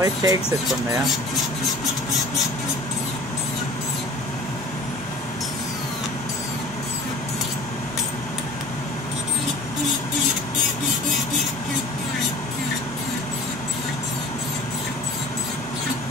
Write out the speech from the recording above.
It takes it from there.